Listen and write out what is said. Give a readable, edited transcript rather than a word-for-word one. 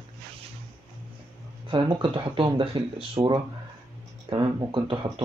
فممكن تحطهم داخل الصورة، تمام، ممكن تحطهم.